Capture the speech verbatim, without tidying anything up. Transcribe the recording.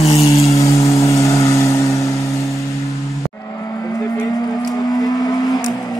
(no speech)